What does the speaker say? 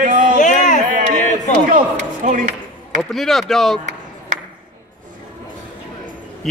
Yes, beautiful. Go, Tony. Open it up, dog.